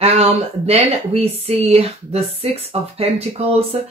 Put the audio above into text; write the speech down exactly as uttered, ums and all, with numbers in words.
Um, then we see the Six of Pentacles.